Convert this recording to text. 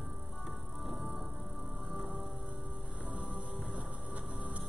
(no speech)